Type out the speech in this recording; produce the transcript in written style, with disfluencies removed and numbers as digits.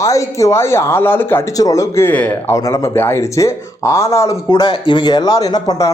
வாய்க்கு வாய் ஆளாளுக்கு அடிச்சிற அளவுக்கு அவர் நிலைமை இப்படி ஆயிடுச்சு. ஆனாலும் கூட இவங்க எல்லாரும் என்ன பண்ணுறாங்க?